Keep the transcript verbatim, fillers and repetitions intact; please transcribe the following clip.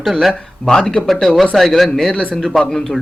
மட்டும் இல்ல, பாதிக்கப்பட்ட விவசாயிகளை நேர்ல சென்று பார்க்கணும்னு சொல்லிட்டு.